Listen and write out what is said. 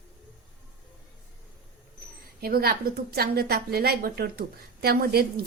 हे बघा, आपलं तूप चांगलं तापलेलं आहे, बटर तूप. त्यामध्ये.